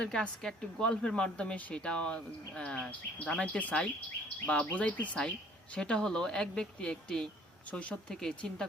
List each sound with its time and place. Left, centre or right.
0.0 s speech: centre